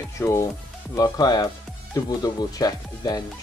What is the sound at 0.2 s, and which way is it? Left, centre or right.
Speech, centre.